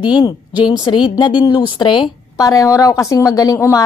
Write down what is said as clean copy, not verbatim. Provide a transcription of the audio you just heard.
James Reid, Nadine Lustre. Pareho raw kasing magaling.